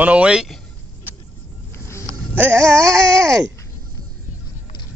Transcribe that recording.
108. Hey, hey, hey!